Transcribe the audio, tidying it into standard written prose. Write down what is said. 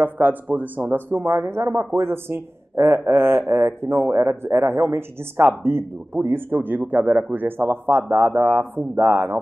Ficar à disposição das filmagens era uma coisa assim que não era realmente descabido. Por isso que eu digo que a Vera Cruz já estava fadada a afundar. Não?